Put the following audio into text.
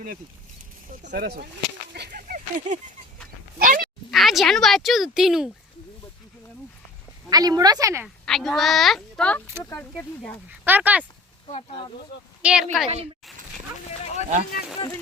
નથી, સરસ. આ જ્યાંનું બાચું દૂધીનું. આ લીમડો છે ને? આ જુઓ. તો કરકસ કેરકસ.